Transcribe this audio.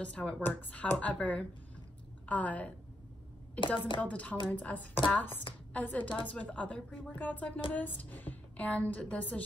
Just how it works. However, it doesn't build a tolerance as fast as it does with other pre-workouts I've noticed. And this is